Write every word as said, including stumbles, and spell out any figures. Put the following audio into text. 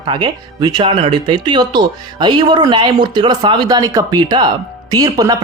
ಹಾಗೆ ವಿಚಾರಣೆ ನಡೀತಾ ಇತ್ತು. ಇವತ್ತು ಐವರು ನ್ಯಾಯಮೂರ್ತಿಗಳ ಸಾಂವಿಧಾನಿಕ ಪೀಠ ತೀರ್ಪನ್ನ.